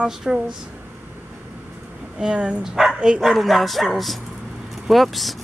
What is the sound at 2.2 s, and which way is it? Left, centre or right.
Speech, centre.